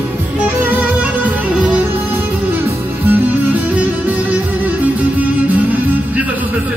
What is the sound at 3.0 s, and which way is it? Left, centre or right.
Music, right.